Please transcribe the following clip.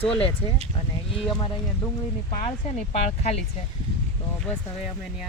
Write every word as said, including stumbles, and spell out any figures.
ચોલે છે અને એ અમારે અહીંયા ડુંગળીની પાળ છે ને, એ પાળ ખાલી છે. તો બસ હવે અમે ત્યાં.